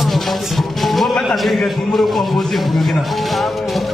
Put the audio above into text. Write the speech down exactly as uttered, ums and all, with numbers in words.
Mo mɛta de ka numéro composé Burkina.